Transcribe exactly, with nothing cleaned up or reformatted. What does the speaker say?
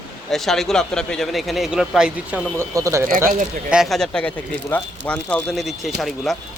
শাড়িগুলো আপনারা পেয়ে যাবেন এখানে। এগুলোর প্রাইস দিচ্ছে আমরা কত টাকা দাদা? এক হাজার টাকা। এক হাজার টাকায় থাকবে এগুলা, ওয়ান থাউজেন্ডে দিচ্ছে এই শাড়িগুলা।